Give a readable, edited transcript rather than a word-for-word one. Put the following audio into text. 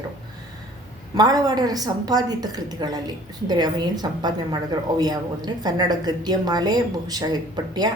ಮಾಳವಾಡರ ಸಂಪಾದಿತ ಕೃತಿಗಳಲ್ಲಿ, ಅಂದರೆ ಅವು ಏನು ಸಂಪಾದನೆ ಮಾಡಿದ್ರು ಅವು ಯಾವುವು ಅಂದರೆ ಕನ್ನಡ ಗದ್ಯಮಾಲೆ, ಬಹುಶಃ ಇದು ಪಠ್ಯ.